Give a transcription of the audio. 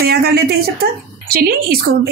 तैयार कर लेते हैं जब तक। चलिए इसको।